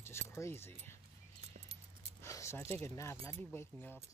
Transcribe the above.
Just crazy. So I take a nap and I be waking up.